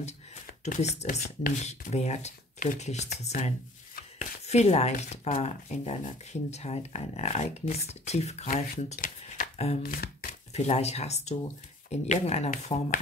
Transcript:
Du bist es nicht wert, glücklich zu sein. Vielleicht war in deiner Kindheit ein Ereignis tiefgreifend. Vielleicht hast du in irgendeiner Form